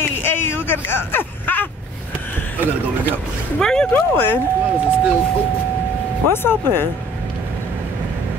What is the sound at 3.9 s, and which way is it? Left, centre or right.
Speech, left.